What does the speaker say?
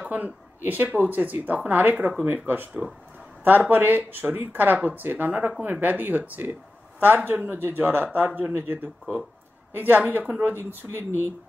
যখন এসে পৌঁছেছি তখন আরেক রকমের কষ্ট। তারপরে শরীর খারাপ হচ্ছে, নানা রকমের ব্যাধি হচ্ছে, তার জন্য যে জরা, তার জন্য যে দুঃখ। এই যে আমি যখন রোজ ইনসুলিন নিই,